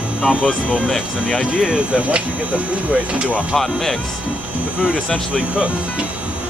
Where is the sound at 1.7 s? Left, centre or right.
Right.